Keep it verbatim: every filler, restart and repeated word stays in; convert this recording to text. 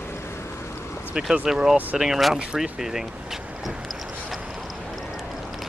That's because they were all sitting around free feeding.